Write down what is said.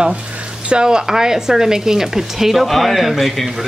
So I started making potato pancakes. I am making